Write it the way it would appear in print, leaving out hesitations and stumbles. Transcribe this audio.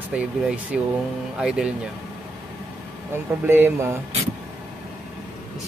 Stabilize yung idle niya. Ang problema,